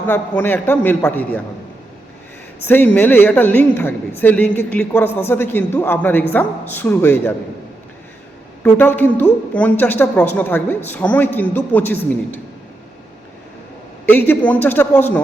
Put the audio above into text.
আপনার ফোনে একটা মেল পাঠিয়ে দেওয়া হবে। সেই মেলে একটা লিঙ্ক থাকবে, সেই লিঙ্কে ক্লিক করার সাথে সাথে কিন্তু আপনার এক্সাম শুরু হয়ে যাবে। টোটাল কিন্তু 50টা প্রশ্ন থাকবে, সময় কিন্তু 25 মিনিট। এই যে 50টা প্রশ্ন।